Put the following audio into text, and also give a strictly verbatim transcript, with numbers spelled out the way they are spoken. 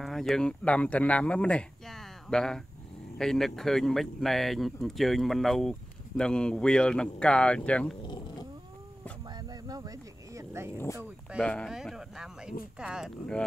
យើងដាំដំណាំហ្នឹងនេះ ចា បាទ ហើយនឹកឃើញមិនណែអញ្ជើញមកនៅនឹងវាលនឹងកាលអញ្ចឹង ម៉ែនៅនោះវាចង្អៀតដីទូចពេកហើយ រត់ដាំអីមិនកើត។